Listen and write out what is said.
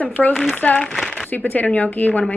Some frozen stuff, sweet potato gnocchi, one of my